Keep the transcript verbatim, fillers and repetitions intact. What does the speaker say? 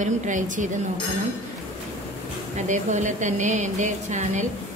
Try ചെയ്ത് നോക്കണം. അതേപോലെ തന്നെ എന്റെ ചാനൽ.